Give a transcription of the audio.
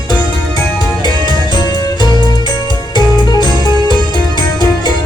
(no speech)